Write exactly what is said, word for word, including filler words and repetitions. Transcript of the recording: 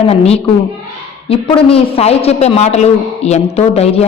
నీకు ఇప్పుడు నీ సాయి చెప్పే మాటలు ఎంతో ధైర్యాన్ని.